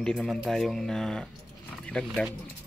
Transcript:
Hindi naman tayong na idagdag.